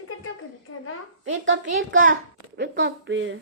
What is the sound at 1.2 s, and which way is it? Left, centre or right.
A child's voice, right.